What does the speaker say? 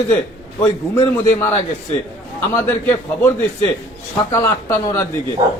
যে ওই ঘুমের মধ্যে মারা গেছে। আমাদেরকে খবর দিচ্ছে সকাল 8টা 9টার দিকে।